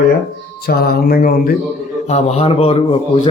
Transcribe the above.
చాలా ఆనందంగా ఉంది. ఆ మహానుభావులు పూజ.